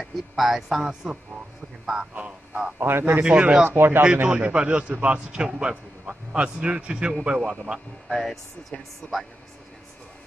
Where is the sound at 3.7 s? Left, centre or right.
Right.